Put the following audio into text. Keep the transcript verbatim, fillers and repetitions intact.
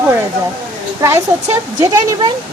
ভরে যায়। প্রাইস হচ্ছে যেটাই নেবেন।